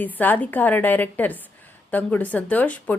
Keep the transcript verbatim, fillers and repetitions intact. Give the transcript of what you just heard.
సాధికార డైరెక్టర్స్ తంగుడు సంతోష్.